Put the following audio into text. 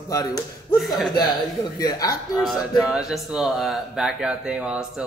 Body. What's up with that? Are you gonna be an actor or something? No, it's just a little background thing while I was still